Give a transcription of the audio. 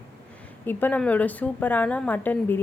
இப்போ நம்மளோட சூப்பரான மட்டன் பிரியாணி.